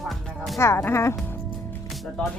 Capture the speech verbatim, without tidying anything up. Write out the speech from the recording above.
ค่ะนะคะ แต่ตอน